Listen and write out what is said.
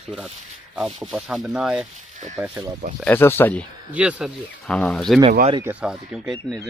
खूबसूरत। आपको पसंद ना आए तो पैसे वापस। ऐसे उस्ताद जी? जी सर जी। हाँ, जिम्मेवारी के साथ, क्योंकि इतनी।